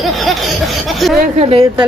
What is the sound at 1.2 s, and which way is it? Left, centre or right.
Speech, right.